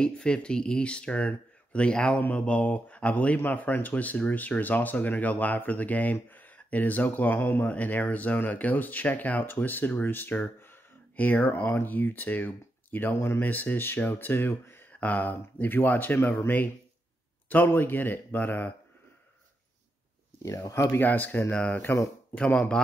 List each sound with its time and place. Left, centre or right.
0.0 s speech: centre; by 13.1 s left
13.1 s speech: left
13.4 s speech: left
14.9 s speech: left
20.7 s speech: left
21.0 s speech: left
22.3 s speech: left